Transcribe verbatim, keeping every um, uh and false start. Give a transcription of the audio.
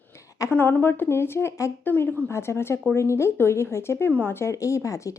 এখন অনবরত নেড়েচেড়ে একদম এরকম ভাজা ভাজা করে নিলেই তৈরি হয়ে যাবে মজার এই ভাজিটা।